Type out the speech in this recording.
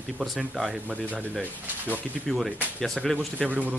किती पर्सेंट आहे मध्ये झालेलं आहे किंवा किती प्युअर आहे, या सगळ्या गोष्टी त्या व्हिडिओमधून.